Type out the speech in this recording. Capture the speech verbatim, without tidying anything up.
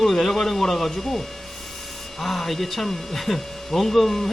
내려가는 거라 가지고 아, 이게 참 원금.